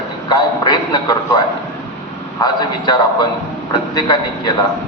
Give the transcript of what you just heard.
काय प्रयत्न करतो आहे, हा जर विचार आपण प्रत्येकाने केला.